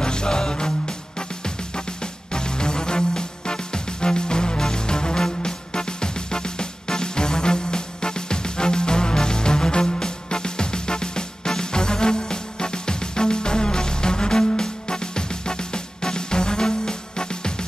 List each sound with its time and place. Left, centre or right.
0.0 s music: centre
2.3 s music: centre